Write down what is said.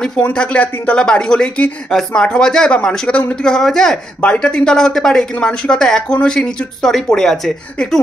Phone থাকলে আর তিনতলা বাড়ি হলেই কি স্মার্ট হওয়া যায় বা মানসিকতা উন্নতি হওয়া যায়? বাড়িটা তিনতলা হতে পারে, কিন্তু মানসিকতা এখনও সেই নিচু স্তরেই পড়ে আছে। একটু।